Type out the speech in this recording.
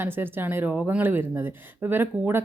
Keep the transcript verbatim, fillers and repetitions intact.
അനുസരിച്ചാണ് രോഗങ്ങൾ വരുന്നത്. അപ്പോൾ ഇവരെ കൂടെ.